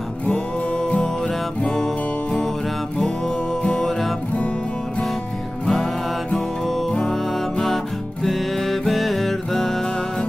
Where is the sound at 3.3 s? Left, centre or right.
Left.